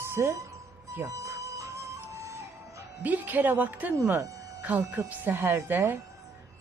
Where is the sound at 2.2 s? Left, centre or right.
Right.